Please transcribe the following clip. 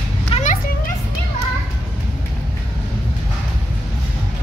Она с меня сняла.